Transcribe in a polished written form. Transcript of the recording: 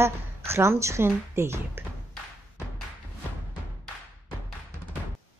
Храмчихин дейиб.